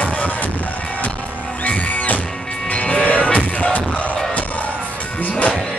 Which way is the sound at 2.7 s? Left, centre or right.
Left.